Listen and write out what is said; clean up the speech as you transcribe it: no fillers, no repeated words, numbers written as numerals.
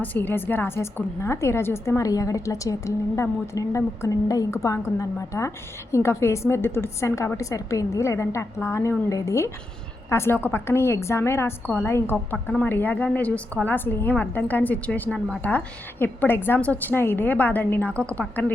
సీరియస్గా రాసేసుకుంటున్నా. తీరా చూస్తే మా రియాగడు ఇట్లా చేతుల నిండా, మూతి నిండా, ముక్కు నిండా ఇంకు పాంకుందనమాట. ఇంకా ఫేస్ మీద తుడిచాను కాబట్టి సరిపోయింది, లేదంటే అట్లానే ఉండేది. అసలు ఒక పక్కన ఈ ఎగ్జామే రాసుకోవాలా, ఇంకొక పక్కన మా రియాగానే చూసుకోవాలా, అసలు ఏం అర్థం కాని సిచ్యువేషన్ అనమాట. ఎప్పుడు ఎగ్జామ్స్ వచ్చినా ఇదే బాధ అండి నాకు. ఒక పక్కన.